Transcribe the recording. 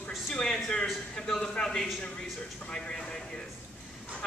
Pursue answers and build a foundation of research for my grand ideas.